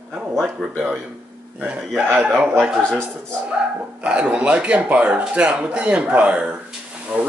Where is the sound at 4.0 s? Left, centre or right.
Centre.